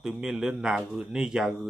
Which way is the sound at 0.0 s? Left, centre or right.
Centre.